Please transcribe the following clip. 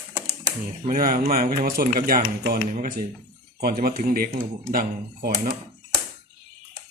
นี่มันว่ามันมามันก็จะมาส้นกับยางก่อนเนี่ยมันก็สิก่อนจะมาถึงเด็กมันก็ดังคอยเนาะ